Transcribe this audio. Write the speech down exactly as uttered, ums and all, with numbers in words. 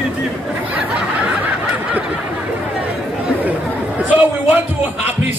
So we want to appreciate.